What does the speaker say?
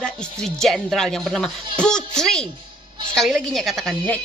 Istri Jenderal yang bernama Putri. Sekali lagi Nyai katakan, Nyai.